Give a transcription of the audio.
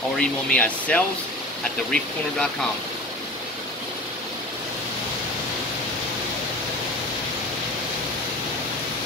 Or email me at sales@thereefcorner.com.